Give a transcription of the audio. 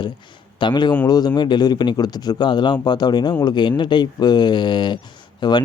தமிழகம் முழுவதுமே டெலிவரி பண்ணி கொடுத்துட்ருக்கோம். அதெல்லாம் பார்த்தோம் அப்படின்னா உங்களுக்கு என்ன டைப்பு வண்டி.